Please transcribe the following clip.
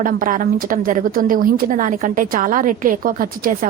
ప్రారంభించడం జరుగుతుంది. ఊహించిన దానికంటే చాలా రెట్లు ఎక్కువ ఖర్చు చేసే